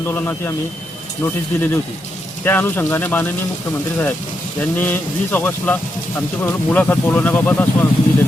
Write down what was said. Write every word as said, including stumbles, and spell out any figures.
आंदोलनाची आम्ही नोटीस दिलेली होती. त्या अनुषंगाने माननीय मुख्यमंत्री साहेब यांनी वीस ऑगस्टला आमची मुलाखत बोलवण्याबाबत आश्वासन दिलेलं.